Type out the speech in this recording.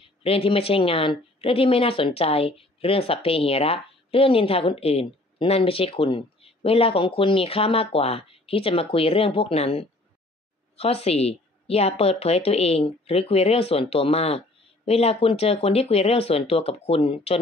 เรื่องที่ไม่ใช่งาน เรื่องที่ไม่น่าสนใจ เรื่องสัพเพเหระ เรื่องนินทาคนอื่น นั่นไม่ใช่คุณ เวลาของคุณมีค่ามากกว่าที่จะมาคุยเรื่องพวกนั้น ข้อ 4 อย่าเปิดเผยตัวเองหรือคุยเรื่องส่วนตัวมาก เวลาคุณเจอคนที่คุยเรื่องส่วนตัวกับคุณจน